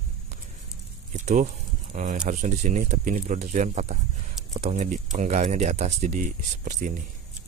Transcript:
Itu harusnya di sini, tapi ini Bro Derdian patah, potongnya di penggalnya di atas, jadi seperti ini.